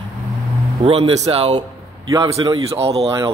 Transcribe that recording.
Run this out. You obviously don't use all the line all